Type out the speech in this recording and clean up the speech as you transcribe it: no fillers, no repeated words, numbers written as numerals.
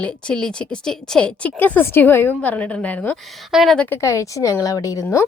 Chicken 65ഉം പറഞ്ഞിട്ടുണ്ടായിരുന്നു. അങ്ങനെ അതൊക്കെ കഴിച്ച് ഞങ്ങൾ അവിടെ ഇരുന്നു.